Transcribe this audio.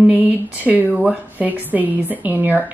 Need to fix these in your